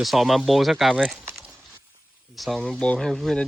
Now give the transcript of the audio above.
Sawˍ ma bon shaˉ kaꞈ ve, sawˍ ma bon heh hui.